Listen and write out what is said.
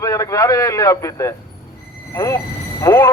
எனக்கு வேலையே இல்லை அப்படின்னு. 3.